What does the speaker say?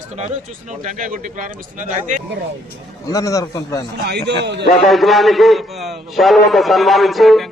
చూస్తున్నాం, టెంకాయ కొట్టి ప్రారంభిస్తున్నారు. అయితే అందరినీ జరుపుతుంటాడు ఆయన. ఐదో గత యజమానికి శాలువతో సన్మానించి.